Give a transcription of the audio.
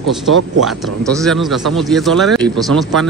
Costó 4. Entonces ya nos gastamos 10 dólares y pues son los panes.